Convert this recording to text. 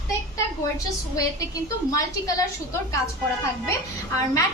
প্রত্যেকটা গর্জিয়াস ওয়েতে কিন্তু মাল্টি কালার সুতোর কাজ করা থাকবে। আর ম্যাট।